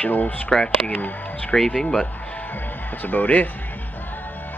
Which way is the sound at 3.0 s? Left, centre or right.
Left.